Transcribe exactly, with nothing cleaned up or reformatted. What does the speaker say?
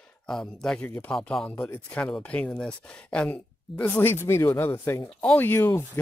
Um, that could get popped on, but it's kind of a pain in this. And this leads me to another thing. All you